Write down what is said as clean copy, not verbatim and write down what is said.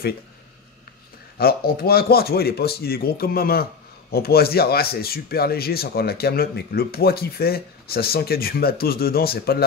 Alors, on pourrait croire, tu vois, il est gros comme ma main. On pourrait se dire, ouais, c'est super léger, c'est encore de la camelote, mais le poids qu'il fait, ça sent qu'il y a du matos dedans, c'est pas de la